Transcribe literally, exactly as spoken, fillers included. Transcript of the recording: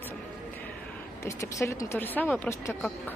То есть абсолютно то же самое, просто как.